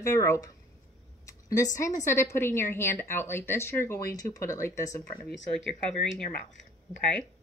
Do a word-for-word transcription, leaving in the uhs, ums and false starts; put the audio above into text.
The rope. This time, instead of putting your hand out like this, you're going to put it like this in front of you. So like you're covering your mouth, okay?